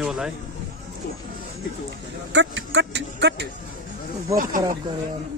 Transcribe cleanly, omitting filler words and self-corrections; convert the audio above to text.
वाला है। Cut cut cut. बहुत खराब कर यार।